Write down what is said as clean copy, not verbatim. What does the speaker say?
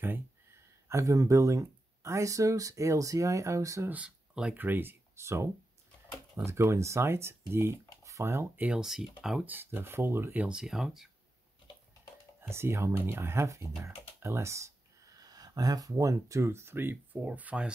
Okay, I've been building ISOs, ALCI ISOs like crazy. So let's go inside the file ALC out, the folder ALC out, and see how many I have in there. LS. I have 1, 2, 3, 4, 5,